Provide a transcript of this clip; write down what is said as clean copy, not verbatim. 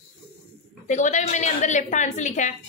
देखो पता है मैंने अंदर लेफ्ट हैंड से लिखा है।